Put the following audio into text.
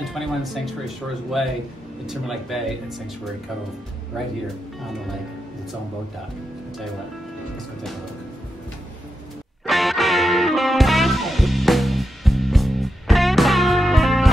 21 Sanctuary Shores Way in Timberlake Bay at Sanctuary Cove, right here on the lake with its own boat dock. I tell you what, let's go take a look.